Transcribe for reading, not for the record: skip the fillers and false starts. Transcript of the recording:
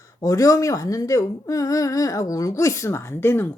어려움이 왔는데 응, 응, 응 하고 울고 있으면 안 되는 거예요.